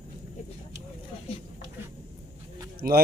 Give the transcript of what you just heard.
No.